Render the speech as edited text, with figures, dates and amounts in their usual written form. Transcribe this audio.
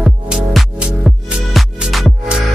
(no speech)